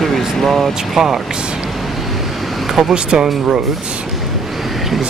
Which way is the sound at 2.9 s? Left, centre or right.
Right.